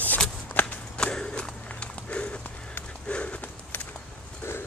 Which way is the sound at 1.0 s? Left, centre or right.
Centre.